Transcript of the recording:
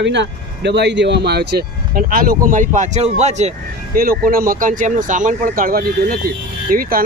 વિના દબાવી દેવામાં આવ્યો છે. અને આ લોકો મારી પાછળ ઊભા છે, એ લોકોના મકાન છે, એમનો સામાન પણ કાઢવા દીધો નથી. એવી.